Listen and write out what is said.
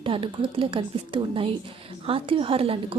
అనుకూలతలు కనిపిస్తూ ఉన్నాయి. ఆస్తి వ్యవహారాలు.